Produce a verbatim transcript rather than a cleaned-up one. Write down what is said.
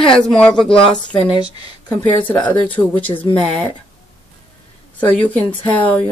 Has more of a gloss finish compared to the other two, which is matte. So you can tell, you